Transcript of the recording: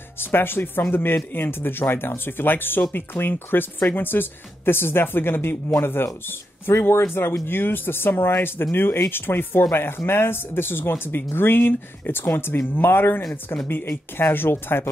especially from the mid into the dry down. So if you like soapy, clean, crisp fragrances, this is definitely going to be one of those. Three words that I would use to summarize the new H24 by Hermès. This is going to be green, it's going to be modern, and it's going to be a casual type of